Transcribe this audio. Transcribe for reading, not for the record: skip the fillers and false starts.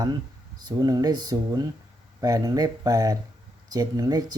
3 0 1 ได้ 0 8 1 ได้ 8 7 1 ได้